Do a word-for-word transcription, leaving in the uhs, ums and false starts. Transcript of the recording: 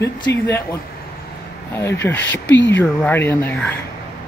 Didn't see that one. There's a speeder right in there.